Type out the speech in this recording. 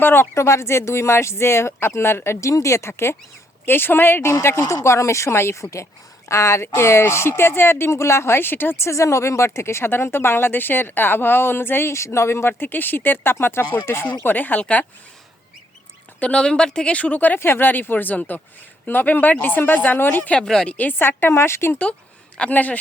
October যে 2 মাস যে আপনার ডিম দিয়ে থাকে, এই সময়ের ডিমটা কিন্তু গরমের সময়ই ফুটে। আর শীতে যে ডিমগুলা হয় সেটা হচ্ছে যে নভেম্বর থেকে, সাধারণত বাংলাদেশের আবহাওয়া অনুযায়ী নভেম্বর থেকে শীতের তাপমাত্রা পড়তে শুরু করে হালকা। তো নভেম্বর থেকে শুরু করে ফেব্রুয়ারি পর্যন্ত, নভেম্বর, ডিসেম্বর, জানুয়ারি, ফেব্রুয়ারি, এই 4টা মাস কিন্তু আপনার।